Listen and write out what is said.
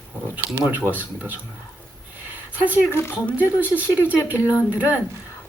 정말 좋았습니다, 저는. 사실 그 범죄도시 시리즈의 빌런들은